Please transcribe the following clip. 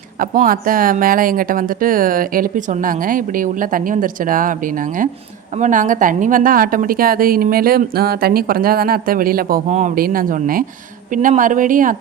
அப்போது அத்தை மேலே எங்கிட்ட வந்துட்டு எழுப்பி சொன்னாங்க, இப்படி உள்ளே தண்ணி வந்துருச்சுடா அப்படின்னாங்க. அப்போ நாங்கள் தண்ணி வந்தால் ஆட்டோமேட்டிக்காக அது இனிமேல் தண்ணி குறைஞ்சா தானே அத்தை வெளியில் போகும் அப்படின்னு நான் சொன்னேன். பின்ன மறுபடியும்.